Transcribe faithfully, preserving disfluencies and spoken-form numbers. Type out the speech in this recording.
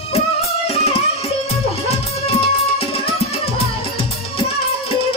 ফুল একদিন ভাঙবে।